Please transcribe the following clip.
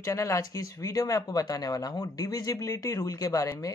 Channel. आज की इस वीडियो में आपको बताने वाला हूँ डिविजिबिलिटी रूल के बारे में।